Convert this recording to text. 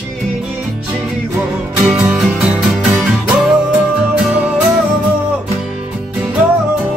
日を。